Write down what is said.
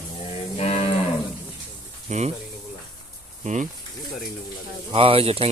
হুম হুম হ্যাঁ, এই যে।